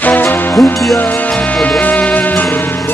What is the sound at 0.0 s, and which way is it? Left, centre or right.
Music, left.